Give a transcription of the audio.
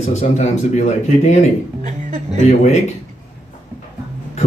So sometimes it'd be like, hey, Danny, are you awake?